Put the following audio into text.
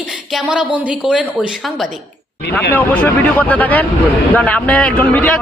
ক্যামেরাবন্দি করেন ওই সাংবাদিক। আপনি অবশ্যই ভিডিও করতে থাকেন, জানেন আপনি একজন মিডিয়া।